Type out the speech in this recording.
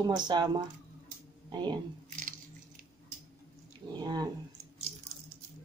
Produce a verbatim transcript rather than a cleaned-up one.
Sumasama. Ayan. Ayan.